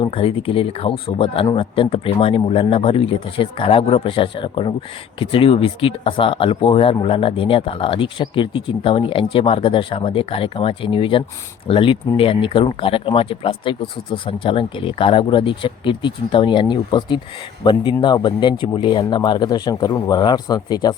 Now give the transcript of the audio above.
खरेदी केलेले खाऊ सोबत आणून अत्यंत प्रेमाने मुलांना भरविले. तसेच कारागृह प्रशासनाकडून खिचडी व बिस्किट असा अल्पोपहार मुलांना देण्यात आला. अधीक्षक कीर्ती चिंतामणी यांचे मार्गदर्शनामध्ये कार्यक्रमाचे नियोजन ललित मुंडे यांनी करून कार्यक्रमाचे प्रास्ताविक व सूत्रसंचालन केले. कारागृह अधीक्षक कीर्ती चिंतामणी यांनी उपस्थित बंदींना व बंद्यांची मुले यांना मार्गदर्शन करून वऱ्हाड संस्थेच्या.